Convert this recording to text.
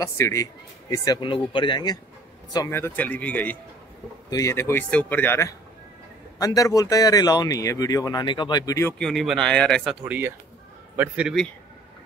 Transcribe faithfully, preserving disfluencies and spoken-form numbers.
सीढ़ी, इससे अपन लोग ऊपर जाएंगे। सौम्या तो चली भी गई, तो ये देखो इससे ऊपर जा रहे हैं। अंदर बोलता है यार अलाउ नहीं है वीडियो बनाने का। भाई वीडियो क्यों नहीं बनाया यार, ऐसा थोड़ी है। बट फिर भी।